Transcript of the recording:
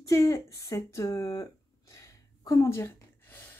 Cette... comment dire?